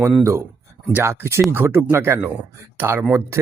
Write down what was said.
মন্দ যা কিছুই ঘটুক না কেন, তার মধ্যে।